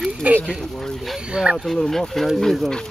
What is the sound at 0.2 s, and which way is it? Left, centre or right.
Speech, right.